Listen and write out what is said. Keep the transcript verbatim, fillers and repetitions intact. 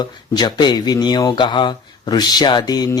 जपे विनियोगः. ऋष्यादीनि.